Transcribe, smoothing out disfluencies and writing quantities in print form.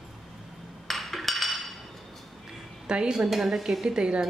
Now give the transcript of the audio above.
தயிர் வந்து நல்லா கெட்டி தயிராக.